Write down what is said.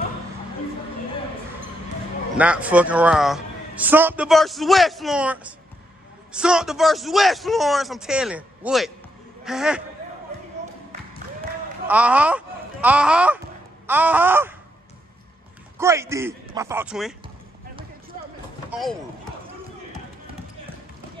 Not fucking around. Sumter versus West Florence. Sumter versus West Florence, I'm telling. What? Huh? Uh-huh. Uh-huh. Uh-huh. Great D. My fault, twin. Oh.